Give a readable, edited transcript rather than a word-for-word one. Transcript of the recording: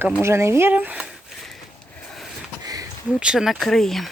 Уже не віримо. Лучше накриємо.